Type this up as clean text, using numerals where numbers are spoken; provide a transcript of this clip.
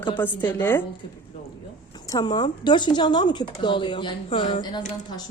Kapasiteli. Daha bol köpüklü oluyor. Tamam. 4 fincan daha mı köpüklü oluyor? Yani en azından taşma.